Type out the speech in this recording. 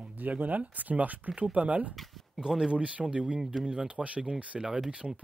Diagonale, ce qui marche plutôt pas mal. Grande évolution des Wings 2023 chez Gong, c'est la réduction de